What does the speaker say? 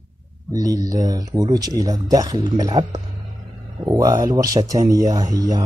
للولوج إلى داخل الملعب، والورشة الثانية هي.